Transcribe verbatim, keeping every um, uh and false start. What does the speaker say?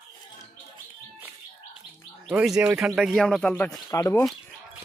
তো ওই যে ওইখানটা গিয়ে আমরা তালটা কাটবো।